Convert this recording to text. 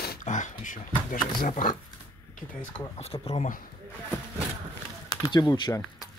А, еще даже запах китайского автопрома. Пятилучия.